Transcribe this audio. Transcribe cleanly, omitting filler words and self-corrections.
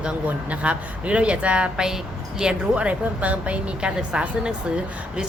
กังวลนะครับ หรือเราอยากจะไปเรียนรู้อะไรเพิ่มเติมไปมีการศึกษาซื้อหนังสือหรือ